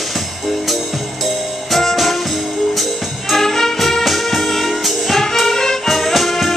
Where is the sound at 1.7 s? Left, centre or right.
Centre.